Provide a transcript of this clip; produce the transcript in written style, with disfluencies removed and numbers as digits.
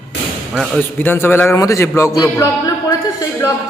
মানে ওই বিধানসভা এলাকার মধ্যে যে ব্লকগুলো যে ব্লকগুলো পড়েছে সেই ব্লক।